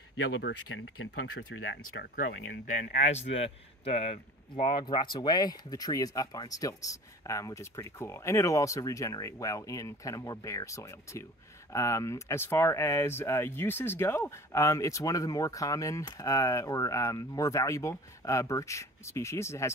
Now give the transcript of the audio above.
Yellow birch can puncture through that and start growing. And then as the log rots away, the tree is up on stilts, which is pretty cool. And it'll also regenerate well in kind of more bare soil too. As far as uses go, it's one of the more common or more valuable birch species. It has